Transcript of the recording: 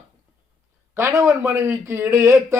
கணவன் மனைவிக்கு இடையே.